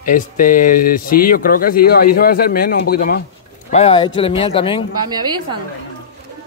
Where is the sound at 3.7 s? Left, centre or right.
Centre.